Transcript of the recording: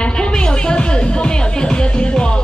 后面有车子，后面有车子要经过。